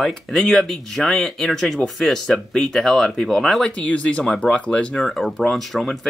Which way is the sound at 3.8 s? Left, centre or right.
Centre.